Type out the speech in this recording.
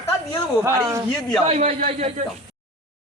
টাকা দিয়ে দেবো, বাড়ি গিয়ে দিয়ে যাই ভাই, যাই যাই যাই।